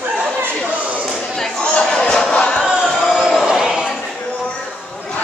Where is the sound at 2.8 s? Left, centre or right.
Centre.